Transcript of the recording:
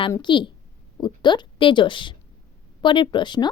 নাম কি? উত্তর তেজস। পরের প্রশ্ন।